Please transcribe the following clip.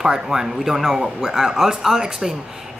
Part 1. We don't know what I'll explain.